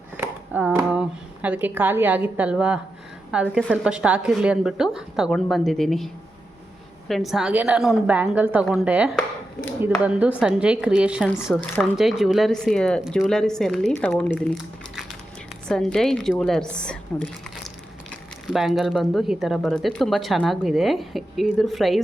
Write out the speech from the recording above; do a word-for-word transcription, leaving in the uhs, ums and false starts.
ಅದಕ್ಕೆ ಖಾಲಿ ಆಗಿತ್ತಲ್ವಾ, ಅದಕ್ಕೆ ಸ್ವಲ್ಪ ಸ್ಟಾಕ್ ಇರಲಿ ಅಂದ್ಬಿಟ್ಟು ತೊಗೊಂಡು ಬಂದಿದ್ದೀನಿ ಫ್ರೆಂಡ್ಸ್. ಹಾಗೆ ನಾನು ಒಂದು ಬ್ಯಾಂಗಲ್ ತೊಗೊಂಡೆ. ಇದು ಬಂದು ಸಂಜಯ್ ಕ್ರಿಯೇಷನ್ಸು, ಸಂಜಯ್ ಜ್ಯುವೆಲರಿಸಿ ಜ್ಯುವೆಲರೀಸಲ್ಲಿ ತೊಗೊಂಡಿದ್ದೀನಿ. ಸಂಜಯ್ ಜ್ಯುವೆಲರ್ಸ್ ನೋಡಿ, ಬ್ಯಾಂಗಲ್ ಬಂದು ಈ ಥರ ಬರುತ್ತೆ. ತುಂಬ ಚೆನ್ನಾಗಿದೆ. ಇದ್ರ ಪ್ರೈಸ್.